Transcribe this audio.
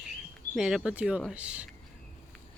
Merhaba diyorlar.